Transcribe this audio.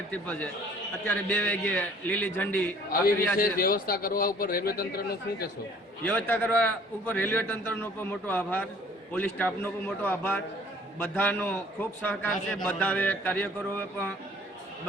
છે. અત્યારે 2 વાગ્યે લીલી ઝંડી આપી રહ્યા આવી વિશેષ છે. વ્યવસ્થા કરવા ઉપર રેલવે તંત્રનું શું કહેશો? વ્યવસ્થા કરવા ઉપર રેલવે તંત્રનો પણ મોટો આભાર, પોલીસ સ્ટાફનો પણ મોટો આભાર. બધાનો ખૂબ સહકાર છે. બધાએ કાર્યકરોએ પણ.